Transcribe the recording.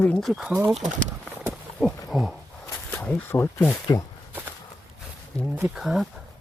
วินสิครับ โอ้โห ใสสวยจริงๆวินสิครับ